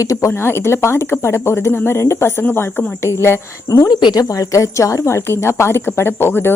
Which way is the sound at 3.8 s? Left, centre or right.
Left.